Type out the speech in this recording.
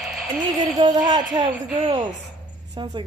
And you get to go to the hot tub with the girls. Sounds like.